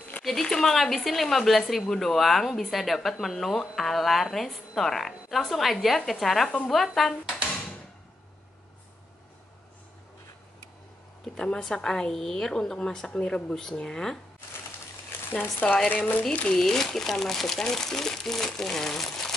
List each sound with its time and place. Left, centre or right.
0.2 s speech: centre
11.2 s speech: centre
16.0 s speech: left
16.4 s speech: centre